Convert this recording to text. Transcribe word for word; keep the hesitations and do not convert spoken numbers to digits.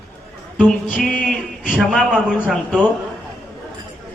तुमची क्षमा मागून सांगतो.